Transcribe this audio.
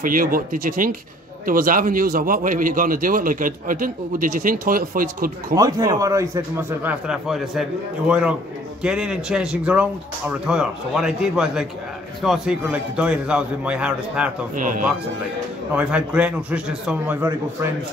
For you, but did you think there was avenues, or what way were you going to do it? Like, I didn't. Did you think title fights could come up? I tell you what I said to myself after that fight. I said, you either get in and change things around or retire. So what I did was, like, it's no secret, like, the diet has always been my hardest part of boxing. Like, you know, I've had great nutritionists, some of my very good friends.